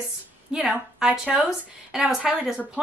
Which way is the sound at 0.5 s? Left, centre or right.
Centre.